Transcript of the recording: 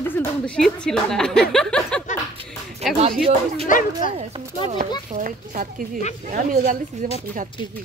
দিছেন তখন তো শীত ছিল না, এখন শীত। 6-7 কেজি। আমিও জাল দিছি যে প্রথম 7 কেজি।